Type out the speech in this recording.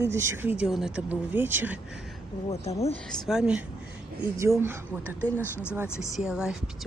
Следующих видео это был вечер. Вот, а мы с вами идем. Вот отель наш называется Sea Life.